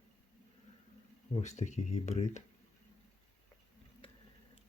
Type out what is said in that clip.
Ось такий гібрид.